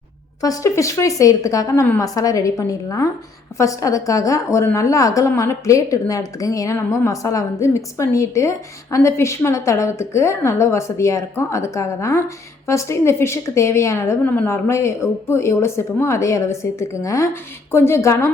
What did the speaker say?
First fish fry செய்கிறதுக்காக நம்ம masala ready பண்ணிடலாம். ஃபஸ்ட் அதுக்காக ஒரு நல்ல அகலமான பிளேட் இருந்தால் எடுத்துக்கோங்க. ஏன்னா நம்ம மசாலா வந்து மிக்ஸ் பண்ணிவிட்டு அந்த ஃபிஷ் மேலே தடவத்துக்கு நல்ல வசதியாக இருக்கும். அதுக்காக தான் ஃபஸ்ட்டு இந்த ஃபிஷ்ஷுக்கு தேவையான அளவு நம்ம நார்மலாக உப்பு எவ்வளோ சேர்ப்போமோ அதே அளவு சேர்த்துக்குங்க. கொஞ்சம் கனம்.